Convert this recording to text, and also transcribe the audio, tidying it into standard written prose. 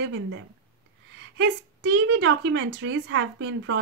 Live in them. His TV documentaries have been